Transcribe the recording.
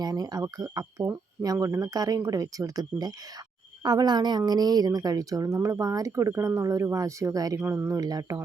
ഞാൻ അവൾക്ക് അപ്പവും ഞാൻ കൊണ്ടുവന്ന കറിയും കൂടെ വെച്ച് കൊടുത്തിട്ടുണ്ട്. അവളാണെ അങ്ങനെ ഇരുന്ന് കഴിച്ചോളും. നമ്മൾ വാരി കൊടുക്കണം എന്നുള്ളൊരു വാശിയോ കാര്യങ്ങളൊന്നുമില്ല കേട്ടോ.